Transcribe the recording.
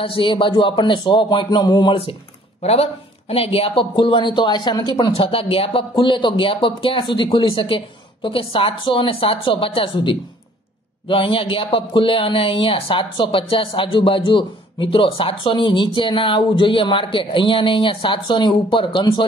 એ બાજુ આપણને 100 પોઈન્ટનો મૂવ મળશે, બરાબર? અને ગેપ અપ ખુલવાની તો આશા નથી, પણ છતાં ગેપ અપ ખુલે તો ગેપ અપ ક્યાં સુધી ખુલી શકે? તો કે 700 અને 750 સુધી. જો અહીંયા ગેપ અપ ખુલે અને અહીંયા 750 આજુબાજુ મિત્રો, 700ની નીચે ના આવવું જોઈએ માર્કેટ, અહીંયા ને અહીંયા 700ની ઉપર.